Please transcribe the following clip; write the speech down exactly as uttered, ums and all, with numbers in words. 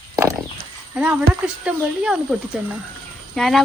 അത് അവിടെയൊക്കെ ഇഷ്ടം പോലെ. ഞാൻ ഒന്ന് പൊട്ടിച്ചെണ്ണ ഞാൻ.